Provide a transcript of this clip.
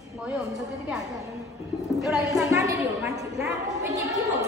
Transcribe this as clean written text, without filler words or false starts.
भयो, हुन्छ, त्यतिकै हाल्छ। एउटा कहाँनिर हो माथि? ला, के भयो?